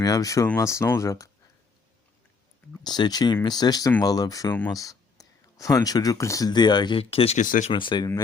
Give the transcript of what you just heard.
Ya bir şey olmaz, ne olacak? Seçeyim mi? Seçtim vallahi, bir şey olmaz. Lan çocuk üzüldü ya. Keşke seçmeseydim.